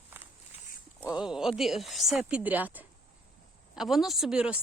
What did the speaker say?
Все підряд. А воно собі росте.